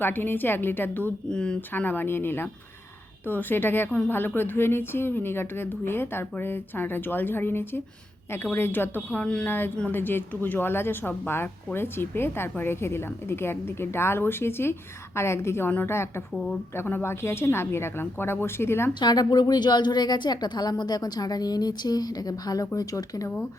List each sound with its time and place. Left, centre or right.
0.0 s speech: left
1.3 s speech: centre
1.7 s speech: left
9.5 s speech: left
18.9 s a woman's voice: left